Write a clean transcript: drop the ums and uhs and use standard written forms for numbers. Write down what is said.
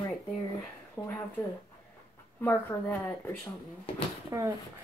Right there. We'll have to marker that or something. Alright.